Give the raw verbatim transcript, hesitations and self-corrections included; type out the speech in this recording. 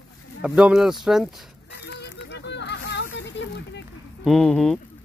Abdominal strength. हम्म हम्म।